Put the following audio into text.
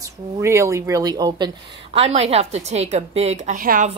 It's really, really open. I might have to take a big, I have